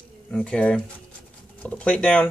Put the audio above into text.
Okay, pull the plate down.